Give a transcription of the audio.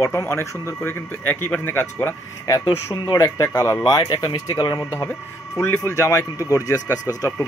Bottom অনেক সুন্দর করে কিন্তু একই প্যাটার্নে কাজ করা। এত সুন্দর একটা কালার, লাইট একটা মিষ্টি কালারের মধ্যে হবে। ফুললি ফুল জামায় কিন্তু গর্জিয়াস কাজ করা, টপ টু।